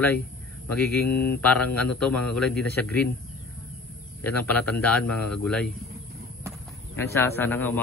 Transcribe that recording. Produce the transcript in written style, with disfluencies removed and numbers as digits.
Magiging parang ano to mga kagulay, hindi na siya green. Yan ang palatandaan mga kagulay. Yan siya, sana nga.